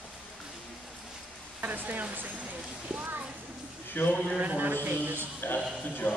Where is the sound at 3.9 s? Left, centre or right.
Left.